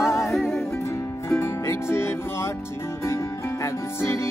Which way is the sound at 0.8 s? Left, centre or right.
Left.